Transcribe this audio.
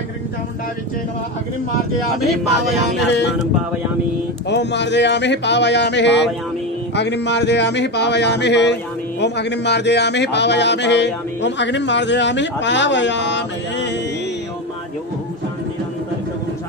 चामुण्डा विच्चै नमः। अग्निं मार्जयामि पावयामि। आत्मानं पावयामि। ओम मार्जयामि पावयामि। पावयामि। अग्निं मार्जयामि पावयामि। ओम अग्निं मार्जयामि पावयामि। ओम अग्निं मार्जयामि पावयामि। ओम माध्योः शान्तिरन्तरिक्षगुं।